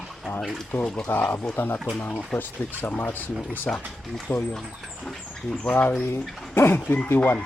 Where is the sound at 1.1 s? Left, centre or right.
Left.